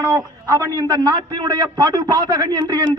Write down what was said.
அவன் இந்த நாட்டினுடைய படுபாதகன் என்று என்